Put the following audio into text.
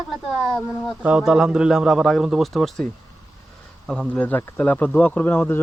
তাও তো আলহামদুলিল্লাহ আমরা আবার আগের মতো বসতে পারছি, আলহামদুলিল্লাহ। যাক, তাহলে আপনারা দোয়া করবেন আমাদের।